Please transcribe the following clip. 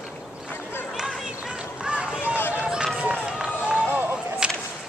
Oh, okay.